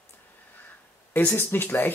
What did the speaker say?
Es ist nicht leicht,